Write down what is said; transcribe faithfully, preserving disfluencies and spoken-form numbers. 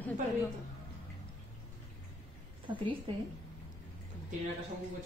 Un perrito. Está triste, ¿eh? Tiene la casa muy.